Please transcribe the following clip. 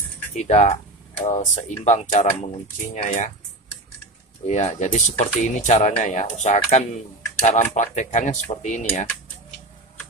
tidak seimbang cara menguncinya ya. Ya, jadi seperti ini caranya ya. Usahakan cara mempraktekannya seperti ini ya.